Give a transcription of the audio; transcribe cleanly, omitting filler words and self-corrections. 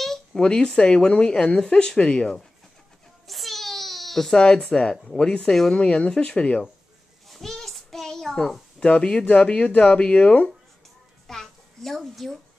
What do you say when we end the fish video? C. Besides that, what do you say when we end the fish video? Fish video. No. WWW. Love you.